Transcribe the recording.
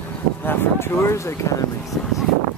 Now for tours, it kind of makes sense.